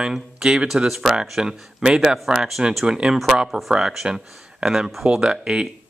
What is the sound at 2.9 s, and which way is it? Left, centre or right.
Speech, centre.